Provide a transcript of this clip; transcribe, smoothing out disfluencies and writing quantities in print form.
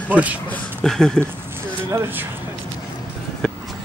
Push. Give it another try.